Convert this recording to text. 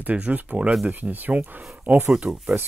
C'était juste pour la définition en photo, parce